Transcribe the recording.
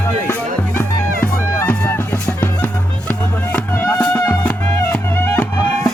দেওয়া হবে আজকের।